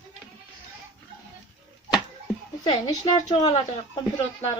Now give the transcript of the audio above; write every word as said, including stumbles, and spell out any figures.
Hüseyin işler çoğalacak, kumpir otları.